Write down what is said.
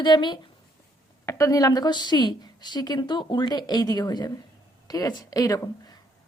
যদি আমি একটা নিলাম, দেখো সি, সি কিন্তু উল্টে এই দিকে হয়ে যাবে, ঠিক আছে, এইরকম।